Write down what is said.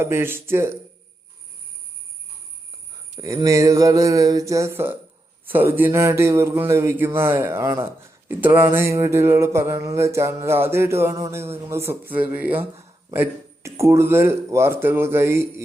അപേക്ഷിച്ച് നീലക്കാർഡ് ലഭിച്ച സൗജന്യമായിട്ട് ഇവർക്കും ലഭിക്കുന്നതാണ്. ഇത്രയാണ് ഈ വീഡിയോയിലൂടെ പറയാനുള്ള. ചാനൽ ആദ്യമായിട്ട് കാണുവാണെങ്കിൽ നിങ്ങൾ സബ്സ്ക്രൈബ് ചെയ്യുക. മറ്റ് കൂടുതൽ വാർത്തകൾക്കായി.